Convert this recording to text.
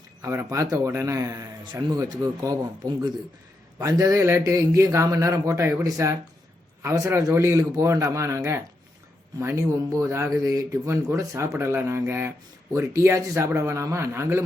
அவரை பார்த்த உடனே சண்முகத்துக்கு கோபம் பொங்குது. வந்ததே லேட்டு, இங்கேயும் 1/4 மணி நேரம் போட்டால் எப்படி சார்? அவசர ஜோலிகளுக்கு போக வேண்டாமா நாங்கள்? மணி 9 ஆகுது, டிஃபன் கூட சாப்பிடலை நாங்கள். ஒரு டீயாச்சும் சாப்பிட வேணாமா? நாங்களும்.